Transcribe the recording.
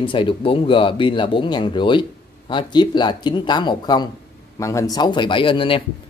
Xài được 4G, pin là 4.500, chip là 9810, màn hình 6,7 inch anh em.